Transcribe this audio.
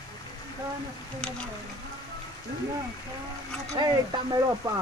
Eita, Meropa!